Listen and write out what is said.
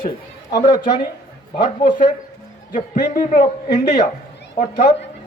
আমরা জানি ভারতবর্ষের যে প্রিমিয়াম অফ ইন্ডিয়া, অর্থাৎ।